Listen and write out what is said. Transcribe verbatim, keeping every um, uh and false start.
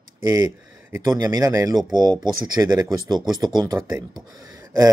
e, e torni a Milanello può, può succedere questo, questo contrattempo. Eh,